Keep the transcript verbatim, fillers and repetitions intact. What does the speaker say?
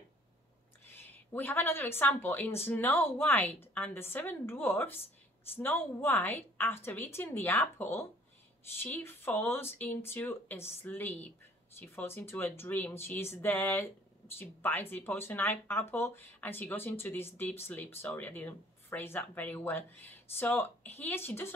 We have another example in Snow White and the Seven Dwarfs. Snow White, after eating the apple, she falls into a sleep. She falls into a dream. She's there, she bites the poison apple and she goes into this deep sleep. Sorry, I didn't phrase that very well. So here she doesn't